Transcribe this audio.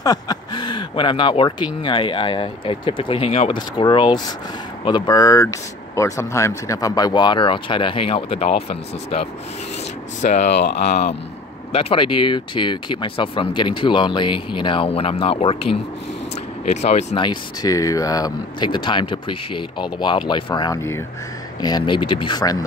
When I'm not working, I typically hang out with the squirrels or the birds, or sometimes if I'm by water, I'll try to hang out with the dolphins and stuff. So that's what I do to keep myself from getting too lonely, when I'm not working. It's always nice to take the time to appreciate all the wildlife around you and maybe to befriend